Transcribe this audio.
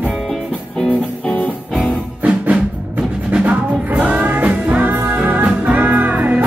I will find my mind.